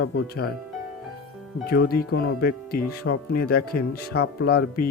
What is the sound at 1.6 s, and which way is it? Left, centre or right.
Speech, left.